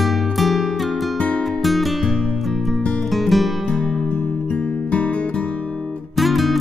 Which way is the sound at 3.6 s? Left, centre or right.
Centre.